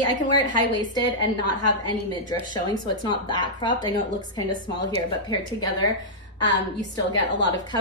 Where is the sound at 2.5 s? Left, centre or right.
Centre.